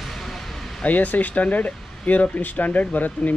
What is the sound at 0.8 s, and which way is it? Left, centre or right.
Speech, left.